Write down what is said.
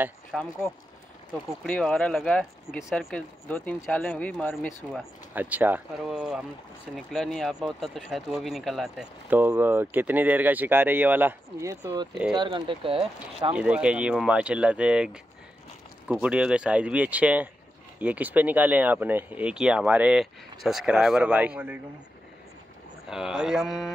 शाम को तो कुकड़ी वगैरह लगा, गिसर के 2-3 चालें हुई, मार मिस हुआ। अच्छा। पर वो हमसे निकला नहीं, आप होता तो शायद वो भी निकल आते। तो कितनी देर का शिकार है ये वाला? ये तो 3-4 घंटे का है। शाम ये देखें जी, माशाअल्लाह से कुकड़ियों के साइज़ भी अच्छे हैं। ये किस पे निकाले हैं आपने? एक ही हमारे सब्सक्राइबर भाई। भाई हम।